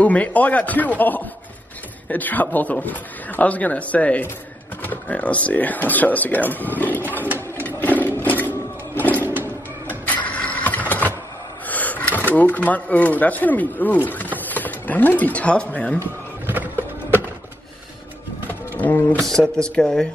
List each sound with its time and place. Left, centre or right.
0.0 s a man's voice: centre
7.6 s sewing machine: left
8.9 s music: left
9.2 s a sound: right
10.0 s mechanisms: centre
11.7 s speech: left
16.4 s a sound: right
18.8 s a man's voice: left
19.2 s speech: centre